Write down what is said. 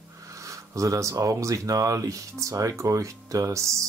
Also das Augensignal, ich zeige euch das.